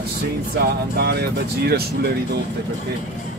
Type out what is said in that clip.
Senza andare ad agire sulle ridotte, perché